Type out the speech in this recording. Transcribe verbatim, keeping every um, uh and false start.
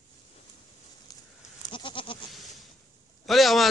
Allez, Armand.